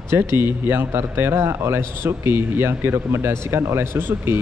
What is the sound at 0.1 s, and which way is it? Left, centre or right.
A man's voice, right.